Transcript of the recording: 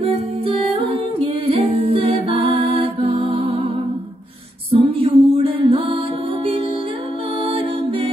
Møtte unge rette vega, som gjorde narr og ville være med.